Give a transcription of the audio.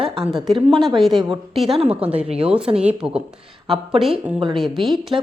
அந்த திருமண வயதை ஒட்டி தான் நமக்கு அந்த யோசனையே போகும். அப்படி உங்களுடைய வீட்டில்.